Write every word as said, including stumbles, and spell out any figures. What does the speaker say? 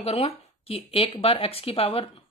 करूंगा कि एक बार x की पावर।